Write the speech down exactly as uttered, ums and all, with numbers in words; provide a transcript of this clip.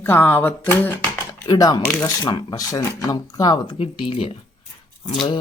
കാവത്ത് ഇടാം ഒരു കഷ്ണം, പക്ഷെ നമുക്ക് കാവത്ത് കിട്ടിയില്ല. നമ്മൾ.